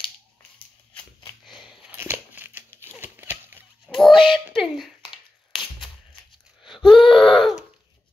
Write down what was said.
What happened?